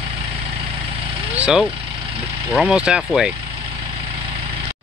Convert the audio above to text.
So, we're almost halfway.